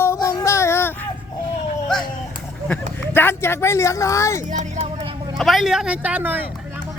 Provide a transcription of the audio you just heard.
มงได้ฮะ จานแจกใบเหลืองหน่อย เอาใบเหลืองให้จานหน่อย